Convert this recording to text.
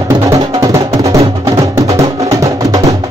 (no speech)